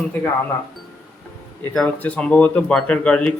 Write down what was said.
থেকে আনা। এটা হচ্ছে সম্ভবত বাটার গার্লিক।